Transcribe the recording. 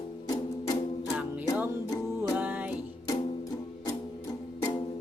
Ang iyong buhay.